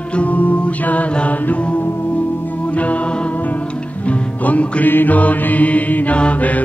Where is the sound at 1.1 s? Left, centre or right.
Left.